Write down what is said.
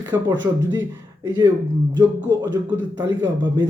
শিক্ষা পর্ষদ যদি এই যে যোগ্য অযোগ্যদের তালিকা বা মেধা।